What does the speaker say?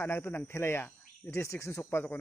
Ka·na gita nangtelaia. Restriction sokbajokon.